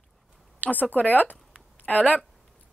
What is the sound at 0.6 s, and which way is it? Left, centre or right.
A woman's voice, left.